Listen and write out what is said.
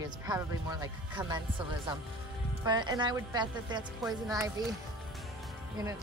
It's probably more like commensalism. And I would bet that that's poison ivy. I'm gonna